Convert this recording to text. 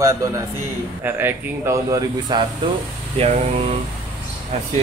Buat donasi RX King tahun 2001 yang hasil.